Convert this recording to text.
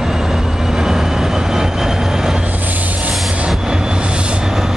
(no speech)